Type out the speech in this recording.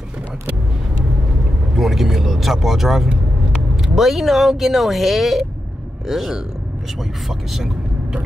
You want to give me a little top while driving? But you know I don't get no head. Ugh. That's why you fucking single. Dirty.